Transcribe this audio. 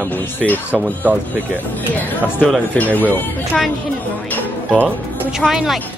And see if someone does pick it. Yeah. I still don't think they will. We're trying to hint mine. What? We're trying like.